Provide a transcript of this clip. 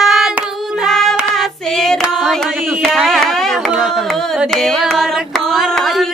दूधावा से रहिया हो देवर।